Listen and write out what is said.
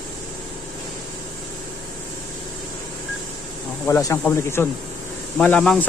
Oh, wala siyang communication. Malamang.